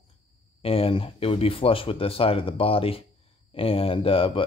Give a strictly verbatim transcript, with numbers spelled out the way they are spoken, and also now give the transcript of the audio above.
and it would be flush with the side of the body. And uh, but.